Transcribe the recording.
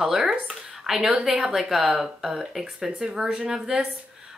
Colors. I know that they have like a expensive version of this.